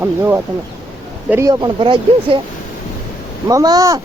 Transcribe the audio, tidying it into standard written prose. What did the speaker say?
આમ જોવો તમે, દરિયો પણ ભરાઈ ગયો છે. મામા.